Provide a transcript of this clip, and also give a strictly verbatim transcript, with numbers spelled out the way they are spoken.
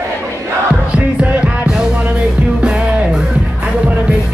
She say, I don't wanna make you mad. I just wanna make